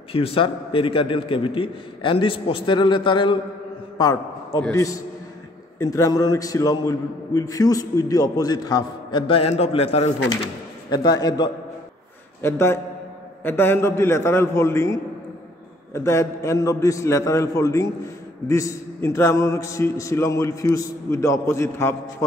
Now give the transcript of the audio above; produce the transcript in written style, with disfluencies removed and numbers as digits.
Future pericardial cavity, and this posterolateral part of this intraembryonic coelom will fuse with the opposite half at the end of lateral folding. At the end of the lateral folding, at the end of this lateral folding, this intraembryonic coelom will fuse with the opposite half.